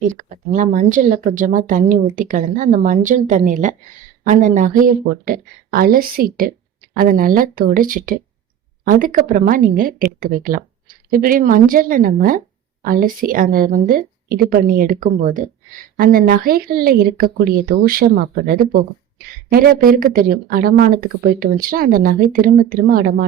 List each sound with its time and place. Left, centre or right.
0.0 s speech: right